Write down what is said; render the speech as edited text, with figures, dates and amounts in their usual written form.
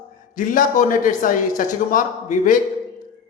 ജില്ലാ കോർഡിനേറ്റേഴ്സായി ശശികുമാർ, വിവേക്.